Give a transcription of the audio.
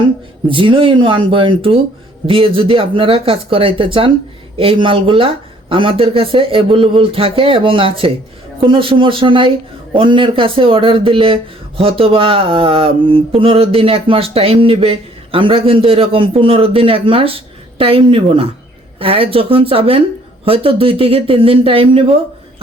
Genuine 1.2 দিয়ে যদি আপনারা কাজ করাইতে চান, এই মালগুলা আমাদের কাছে অ্যাভেলেবল থাকে এবং আছে, কোনো সমস্যা নাই। অন্যের কাছে অর্ডার দিলে হয়তোবা 15 দিন এক মাস টাইম নেবে, আমরা কিন্তু এরকম 15 দিন এক মাস টাইম নিব না। আর যখন চাবেন হয়তো 2 থেকে 3 দিন টাইম নেব।